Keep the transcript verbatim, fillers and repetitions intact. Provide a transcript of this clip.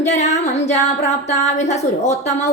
ച രാമം ച പ്രാപ്താവിഹ സുരോത്തമൗ.